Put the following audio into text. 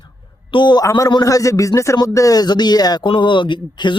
তো আমার মনে হয় যে বিজনেসের মধ্যে যদি কোনো খেজুর।